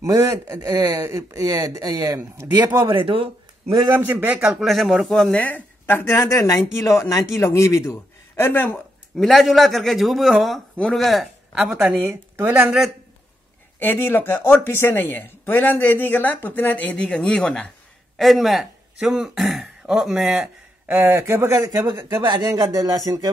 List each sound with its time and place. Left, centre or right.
0.0 s speech: right
2.8 s speech: right
3.9 s a man's voice: right
4.6 s speech: centre
5.4 s speech: left
9.1 s speech: centre
12.4 s a man's voice: right
13.7 s speech: left; by 20.4 s centre
20.9 s a man's voice: right
21.5 s speech: right
22.5 s speech: right